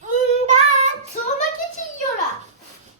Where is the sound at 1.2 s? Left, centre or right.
Left.